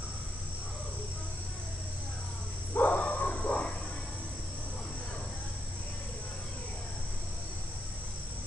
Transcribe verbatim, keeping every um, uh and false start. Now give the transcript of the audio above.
(no speech)